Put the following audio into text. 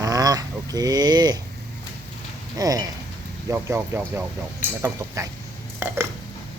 โอเค แหม หยอกหยอกหยอกหยอกหยอกไม่ต้องตกใจ